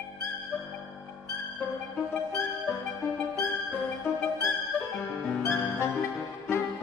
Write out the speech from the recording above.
(no speech)